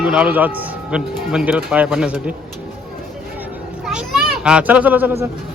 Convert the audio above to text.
घेऊन आलो आज मंदिरात पाया पडण्यासाठी. हा, चला चला चला चला.